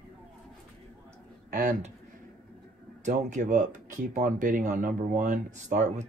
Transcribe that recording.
And don't give up. Keep on bidding on number one. Start with